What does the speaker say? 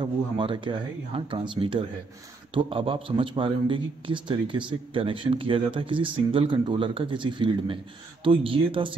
वो हमारा क्या है, यहाँ ट्रांसमीटर है। तो अब आप समझ पा रहे होंगे कि किस तरीके से कनेक्शन किया जाता है किसी सिंगल कंट्रोलर का किसी फील्ड में। तो ये था।